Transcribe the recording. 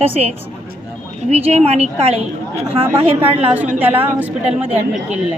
तसेच विजय माणिक काळे हा बाहेर काढला असून त्याला हॉस्पिटलमध्ये ॲडमिट केलेला आहे.